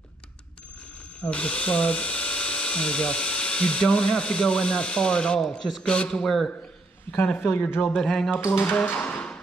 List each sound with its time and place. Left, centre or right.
1.2 s speech: left
5.6 s a man's voice: centre
5.9 s speech: centre
7.3 s a man's voice: left
7.9 s speech: centre
8.7 s a sound: left